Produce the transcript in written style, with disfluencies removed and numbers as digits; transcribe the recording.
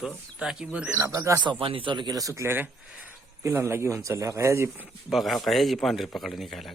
टाकी भरली ना, आता घासाव पाणी चालू केलं. सुकल्या रे पिलांना घेऊन चालले. हा का ह्याची बघा, हा का ह्याची पांढरी पकड निघायला.